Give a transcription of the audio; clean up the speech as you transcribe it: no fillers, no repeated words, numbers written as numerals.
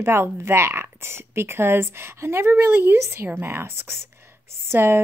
About that because I never really used hair masks. So.